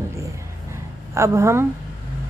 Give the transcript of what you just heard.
लिए। अब हम।